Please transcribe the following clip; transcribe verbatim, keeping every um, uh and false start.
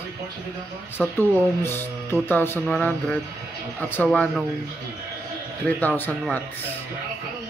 Sa two ohms, two thousand one hundred. At sa one ohm, three thousand watts.